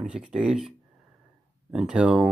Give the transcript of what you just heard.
26 days until